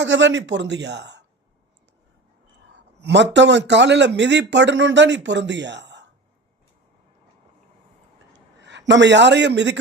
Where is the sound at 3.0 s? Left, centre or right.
Right.